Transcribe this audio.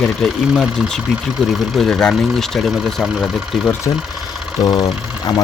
গাড়িটা ইমার্জেন্সি বিক্রি করে ফেলবো। এটা রানিং স্টার্টের মধ্যে আপনারা দেখতেই পারছেন। তো আমার।